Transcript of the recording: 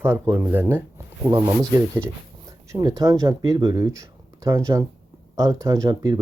Fark formüllerini kullanmamız gerekecek. Şimdi tanjant 1 bölü 3, tanjant ark tanjant 1.